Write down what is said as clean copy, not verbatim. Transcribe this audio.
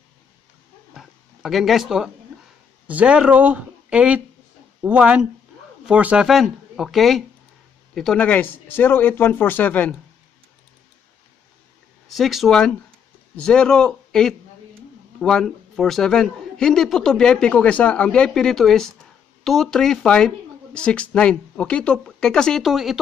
Again guys, to 08147. Okay? Ito na guys, 08147 6108147. Hindi po to VIP ko guys ha. Ang VIP dito is 23569. Okay, ito kasi ito.